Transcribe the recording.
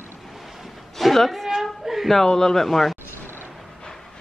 She looks. No, a little bit more.